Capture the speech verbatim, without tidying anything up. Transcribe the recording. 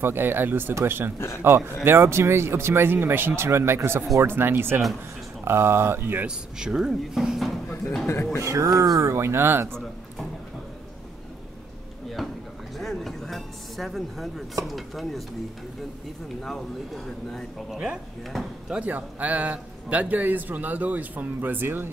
Fuck, I, I lose the question. Oh, they are optimi- optimizing a machine to run Microsoft Word ninety-seven. Uh, yes, sure. Sure, why not? Yeah, I think I Man, you have seven hundred simultaneously, even even now later at night. Yeah? Yeah. Thought yeah. Uh, that guy is Ronaldo, is from Brazil.